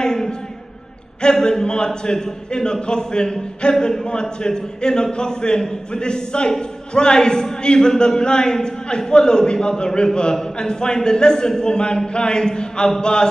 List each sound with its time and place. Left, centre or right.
0.0 s a sound: centre
1.2 s a man's voice: centre
3.7 s a man's voice: centre
4.0 s a man's voice: left